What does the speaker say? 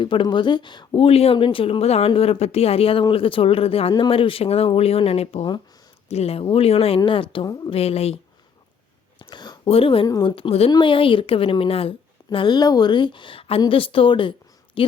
கேள்விப்படும்போது ஊழியம் அப்படின்னு சொல்லும்போது ஆண்டவரை பற்றி அறியாதவங்களுக்கு சொல்கிறது அந்த மாதிரி விஷயங்கள் தான் ஊழியம்னு நினைப்போம். இல்லை, ஊழியம்னா என்ன அர்த்தம்? வேலை. ஒருவன் முதன்மையாக இருக்க விரும்பினால், நல்ல ஒரு அந்தஸ்தோடு.